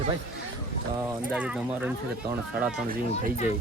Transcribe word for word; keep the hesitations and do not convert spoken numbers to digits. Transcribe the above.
ભાઈ. અંદાજે તમારે એમ છે કે ત્રણ સાડા ત્રણ જેવું થઈ જાય.